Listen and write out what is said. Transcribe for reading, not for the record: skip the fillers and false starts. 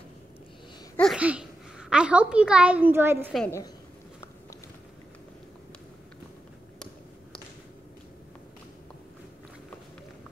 Okay, I hope you guys enjoyed this video.